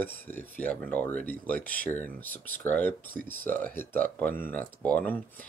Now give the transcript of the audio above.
If you haven't already, like, share, and subscribe. Please hit that button at the bottom.